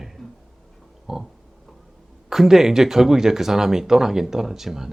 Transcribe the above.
근데 이제 결국 이제 그 사람이 떠나긴 떠났지만.